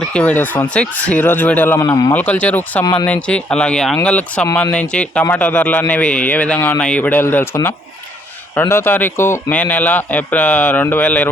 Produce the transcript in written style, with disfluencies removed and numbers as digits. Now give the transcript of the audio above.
Videos 16. ఈరోజు వీడియోలో మనం మొలకల చెరువుకు సంబంధించి అలాగే అంగళ్ళకు సంబంధించి టమాటా ధరలు అనేవి ఏ విధంగా ఉన్నాయి ఈ వీడియోలో తెలుసుకుందాం. 2వ తారీఖు మే నెల ఏప్రిల్ 2020.